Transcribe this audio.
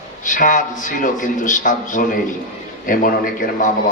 স্বাদ ছিল কিন্তু সাধ্য নেই, এমন অনেকের মা বাবা।